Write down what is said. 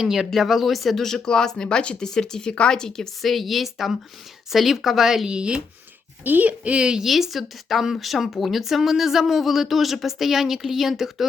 Для волосся дуже класний, бачите, сертифікатики, все є там з оливковою олією. І є от там шампунь. Це в мене замовили теж постійні клієнти, хто.